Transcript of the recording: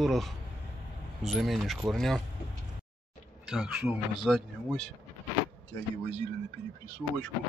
Замене шкворня. Так, что у нас задняя ось? Тяги возили на перепрессовочку.